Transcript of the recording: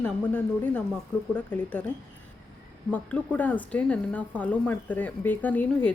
ನಮ್ಮನ್ನು ನೋಡಿ ನಮ್ಮ ಮಕ್ಕಳು ಕೂಡ ಕಲಿತಾರೆ. ಮಕ್ಕಳು ಕೂಡ ಅಷ್ಟೇ ನನ್ನನ್ನು ಫಾಲೋ ಮಾಡ್ತಾರೆ. ಬೇಗ ನೀನು.